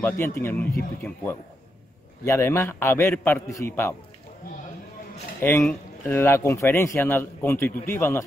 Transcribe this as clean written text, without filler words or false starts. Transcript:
Combatiente en el municipio de Cienfuegos. Y además haber participado en la Conferencia Constitutiva.